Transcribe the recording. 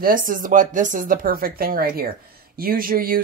This is the perfect thing right here. Use your